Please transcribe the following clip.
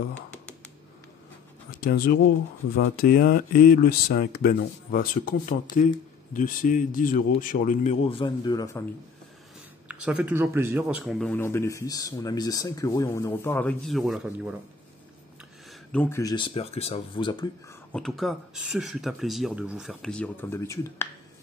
À 15 euros, 21 et le 5. Ben non, on va se contenter de ces 10 euros sur le numéro 22, la famille. Ça fait toujours plaisir parce qu'on est en bénéfice. On a misé 5 euros et on repart avec 10 euros, la famille, voilà. Donc j'espère que ça vous a plu. En tout cas, ce fut un plaisir de vous faire plaisir comme d'habitude.